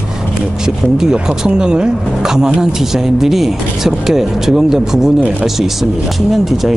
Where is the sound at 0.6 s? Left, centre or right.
Centre.